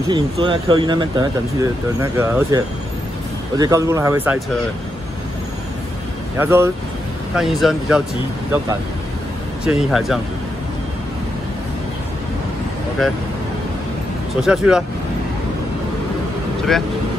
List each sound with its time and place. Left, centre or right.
0.1 s speech: centre
6.3 s speech: centre
9.7 s speech: centre
13.0 s speech: centre
14.4 s speech: centre